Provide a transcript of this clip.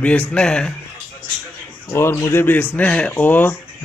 बेचने हैं और मुझे बेचने हैं और।